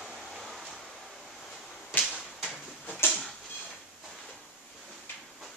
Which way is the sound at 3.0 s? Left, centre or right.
Left.